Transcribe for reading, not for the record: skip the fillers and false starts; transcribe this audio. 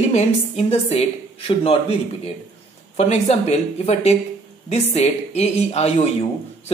Elements in the set should not be repeated. For an example, if I take this set AEIOU, so